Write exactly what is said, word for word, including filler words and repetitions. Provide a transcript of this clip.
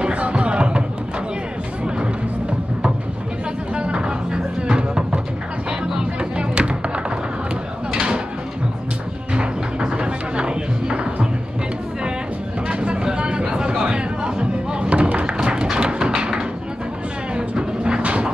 Nie, praca zdalna była przez... Więc praca zdalna była.